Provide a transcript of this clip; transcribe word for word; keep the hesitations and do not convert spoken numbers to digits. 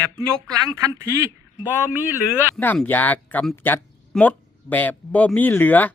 บยกลังทันทีบ่มีเหลือ น้ำยากำจัดมดแบบบ่มีเหลือ